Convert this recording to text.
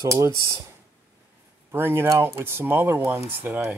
So let's bring it out with some other ones that I